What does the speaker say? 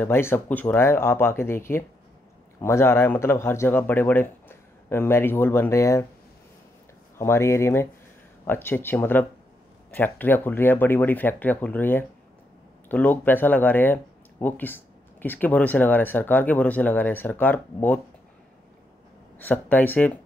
भाई सब कुछ हो रहा है, आप आके देखिए, मज़ा आ रहा है। मतलब हर जगह बड़े बड़े मैरिज हॉल बन रहे हैं हमारे एरिया में, अच्छे अच्छे मतलब फैक्ट्रियाँ खुल रही है, बड़ी बड़ी फैक्ट्रियाँ खुल रही है। तो लोग पैसा लगा रहे हैं, वो किसके भरोसे लगा रहे हैं? सरकार के भरोसे लगा रहे हैं। सरकार बहुत सख्ताई से।